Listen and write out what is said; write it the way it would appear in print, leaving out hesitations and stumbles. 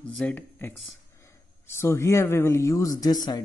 ZX. So here we will use this idea.